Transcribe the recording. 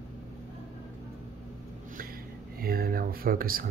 And I will focus on